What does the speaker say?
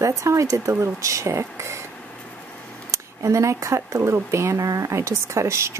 That's how I did the little chick. And then I cut the little banner. I just cut a